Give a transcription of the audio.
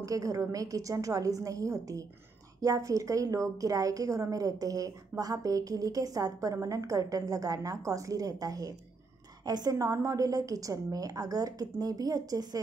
के घरों में किचन ट्रॉलीज नहीं होती या फिर कई लोग किराए के घरों में रहते हैं, वहाँ पे किली के साथ परमानेंट कर्टन लगाना कॉस्टली रहता है। ऐसे non modular kitchen में अगर कितने भी अच्छे से।